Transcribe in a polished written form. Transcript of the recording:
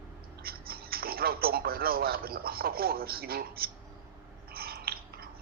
เราจมไป เราว่าไปเนาะ พ่อครูก็กิน